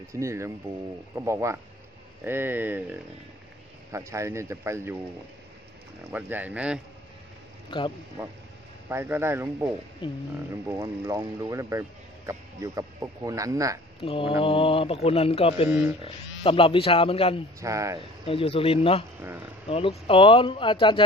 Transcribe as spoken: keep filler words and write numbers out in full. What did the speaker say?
ที่นี่หลวงปู่ก็บอกว่า เอ๊ พระชัยเนี่ยจะไปอยู่ วัดใหญ่ไหม ครับ บอก ไปก็ได้หลวงปู่ อืม หลวงปู่ว่าลองดูแล้วไปกับอยู่กับพระครูนั้นน่ะ อ๋อพระคุณนั้นก็เป็น ตำรับวิชาเหมือนกัน ใช่ อยู่สุรินทร์เนาะ อ่า อ๋อลูกอ๋ออาจารย์